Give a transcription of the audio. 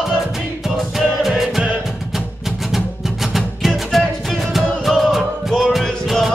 The people said amen. Give thanks to the Lord for his love.